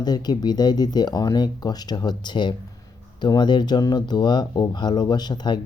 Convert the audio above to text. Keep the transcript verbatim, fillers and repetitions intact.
তোমাদেরকে বিদায় দিতে অনেক কষ্ট হচ্ছে। তোমাদের জন্য দোয়া ও ভালোবাসা থাকবে।